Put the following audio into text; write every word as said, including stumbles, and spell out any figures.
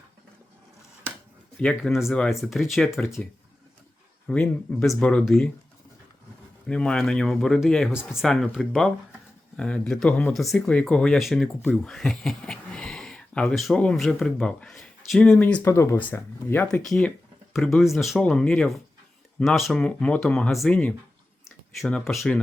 Як він називається? Три четверті. Він без бороди. Немає на ньому бороди. Я його спеціально придбав е, для того мотоцикла, якого я ще не купив. Але шолом вже придбав. Чим він мені сподобався? Я таки приблизно шолом міряв в нашому мотомагазині, що на Пашина.